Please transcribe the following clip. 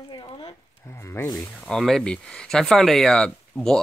On it? Oh, maybe. Oh, maybe. So I found a